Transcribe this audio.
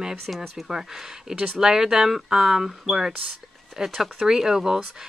May have seen this before. You just layered them where it took 3 ovals.